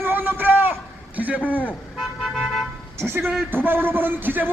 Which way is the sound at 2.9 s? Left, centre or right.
Right.